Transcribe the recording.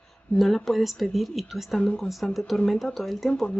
No la puedes pedir y tú estando en constante tormenta todo el tiempo.